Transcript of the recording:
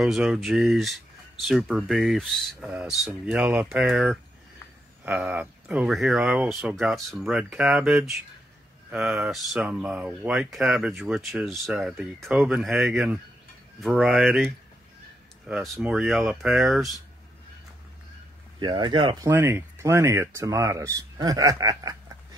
OGs, Super Beefs, some yellow pear. Over here I also got some red cabbage, some white cabbage, which is the Copenhagen variety, some more yellow pears. Yeah, I got plenty of tomatoes.